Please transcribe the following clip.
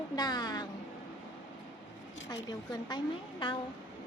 กด่าง ไปเร็วเกินไปไหมเรา